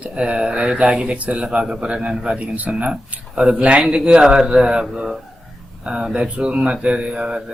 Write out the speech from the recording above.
Revit ஆர்கிடெக்சரில் பார்க்க போகிறேன்னு பார்த்தீங்கன்னு சொன்னால், ஒரு கிளைண்ட்டுக்கு அவர் பெட்ரூம் மற்றது அவர்.